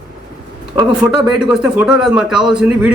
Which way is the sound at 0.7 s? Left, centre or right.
Centre.